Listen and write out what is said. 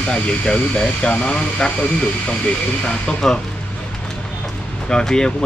Ta dự trữ để cho nó đáp ứng được công việc chúng ta tốt hơn. Rồi video của mình.